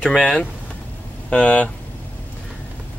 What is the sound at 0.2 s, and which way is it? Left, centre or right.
Speech, centre.